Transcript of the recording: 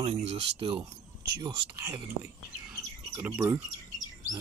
Mornings are still just heavenly. I've got a brew.